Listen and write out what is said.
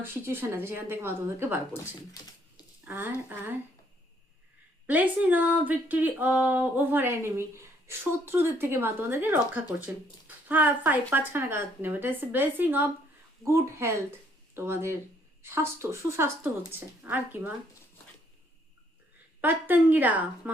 Situation আছে, সেখান থেকে মা তোমাদেরকে বার করছেন। আর blessing of victory over enemy, শত্রুদের থেকে মা তোমাদেরকে রক্ষা করছেন। ফাইভ, পাঁচখানা কার্ড নেবে। এটা হচ্ছে blessing of good health, তোমাদের স্বাস্থ্য সুস্বাস্থ্য হচ্ছে। আর কি মা? প্রত্যঙ্গিরা।